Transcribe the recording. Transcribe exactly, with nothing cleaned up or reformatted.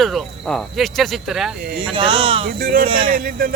ಹಾಂ. ಎಷ್ಟು ಸಿಗ್ತಾರೆ? ದುಡ್ಡು.